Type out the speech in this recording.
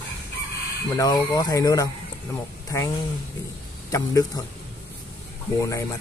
Mình đâu có thay nước đâu, nó một tháng thì trăm nước thôi. Mùa này mà.